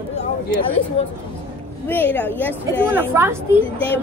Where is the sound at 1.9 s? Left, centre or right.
Centre.